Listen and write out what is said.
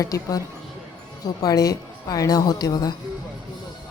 पण झोपाळे, पाळणं होते बघा.